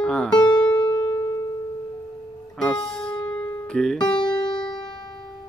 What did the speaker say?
A, As, G.